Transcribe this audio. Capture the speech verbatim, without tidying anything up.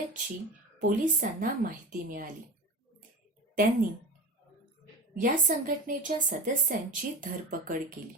याची पोलिसांना माहिती मिळाली. त्यांनी या संघटनेच्या सदस्यांची धरपकड केली.